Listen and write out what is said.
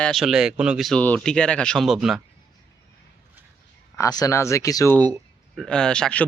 আসলে কোনো কিছু টিকায় রাখা সম্ভব না। আছে না যে কিছু শাকসবজি।